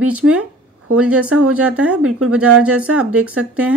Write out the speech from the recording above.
बीच में होल जैसा हो जाता है, बिल्कुल बाजार जैसा, आप देख सकते हैं।